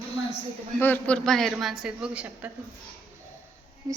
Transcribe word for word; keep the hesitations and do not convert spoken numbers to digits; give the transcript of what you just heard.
भरपूर बाहेर माणसं आहेत, बघू शकता तुम्ही.